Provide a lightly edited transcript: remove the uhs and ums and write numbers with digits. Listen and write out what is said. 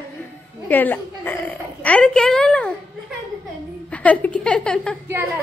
केला, अरे केला ना, अरे केला ना.